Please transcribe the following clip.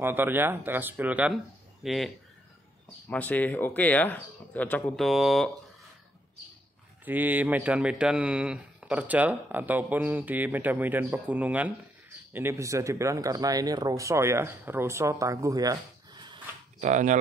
Motornya kita spillkan, ini masih oke ya, cocok untuk di medan-medan terjal ataupun di medan-medan pegunungan. Ini bisa dibilang karena ini rosso ya, rosso tangguh ya. Kita.